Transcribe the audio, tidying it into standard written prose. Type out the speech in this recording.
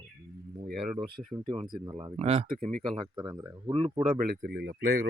2 ವರ್ಷ ಶುಂಠಿ ಒಣಸಿದ್ನಲ್ಲ, ಅದಕ್ಕೆ ಎಷ್ಟು ಕೆಮಿಕಲ್ ಹಾಕ್ತಾರೆ ಅಂದರೆ ಹುಲ್ಲು ಕೂಡ ಬೆಳೀತಿರ್ಲಿಲ್ಲ. ಪ್ಲೇ.